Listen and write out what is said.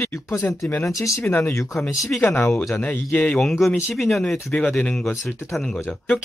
6%면은 72 나누 6 하면 12가 나오잖아요. 이게 원금이 12년 후에 2배가 되는 것을 뜻하는 거죠. 이렇게.